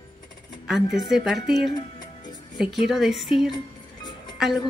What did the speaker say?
Antes de partir, te quiero decir algo.